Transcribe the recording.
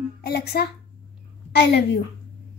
Alexa, I love you.